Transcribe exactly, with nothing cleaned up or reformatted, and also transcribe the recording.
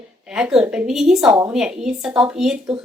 แต่ถ้าเกิดเป็นวิธีที่สองเนี่ย eat stop eat ก็